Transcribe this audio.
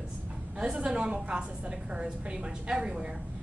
Now this is a normal process that occurs pretty much everywhere.